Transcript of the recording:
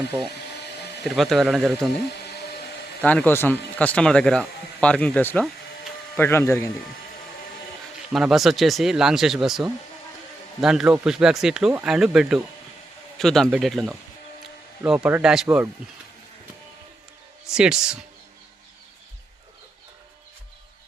Tempo Tirupati వెళ్ళడం జరుగుతుంది. దానికోసం కస్టమర్ దగ్గర పార్కింగ్ ప్లేస్లో పెట్టడం జరిగింది. మన బస్సు వచ్చేసి long size bus. దాంట్లో పుష్ బ్యాక్ సీట్లు అండ్ బెడ్. చూద్దాం బెడ్ ఎట్లుందో. లోపల dash board, seats.